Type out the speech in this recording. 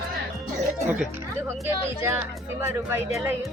Okay. ಇದು ಹೊಂಗೆ ಬೀಜ, ಸಿಮರೂಪ ಇದೆಲ್ಲ ಯೂಸ್.